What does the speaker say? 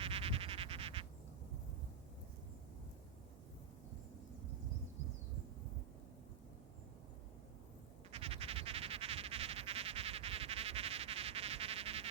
(no speech)